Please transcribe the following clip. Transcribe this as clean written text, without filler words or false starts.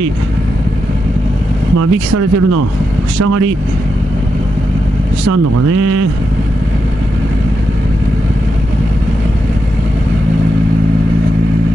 間引きされてるな。下刈りしたんのかね。